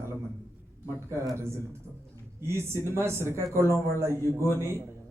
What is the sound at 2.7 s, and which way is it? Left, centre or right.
A man's voice, right.